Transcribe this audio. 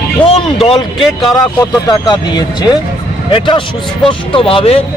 কোন দলকে কারা কত টাকা দিয়েছে এটা সুস্পষ্টভাবে।